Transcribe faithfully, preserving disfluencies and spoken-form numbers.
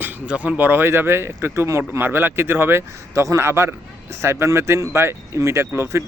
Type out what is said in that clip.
যখন বড় হয়ে যাবে, একটু একটু মার্বেল আকৃতির হবে, তখন আবার সাইপারমেথ্রিন বা ইমিডাক্লোপ্রিড।